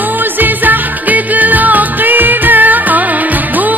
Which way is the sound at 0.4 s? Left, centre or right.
Right.